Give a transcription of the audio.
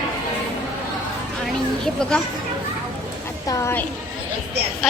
आणि हे बघा आता.